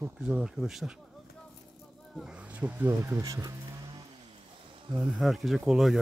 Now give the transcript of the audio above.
Çok güzel arkadaşlar. Çok güzel arkadaşlar. Yani herkese kolay gelsin.